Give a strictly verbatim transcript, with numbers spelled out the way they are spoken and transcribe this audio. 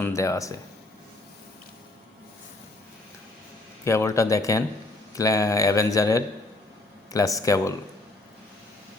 দেওয়া আছে। কেবলটা দেখেন, অ্যাভেঞ্জারের ক্লাস কেবল।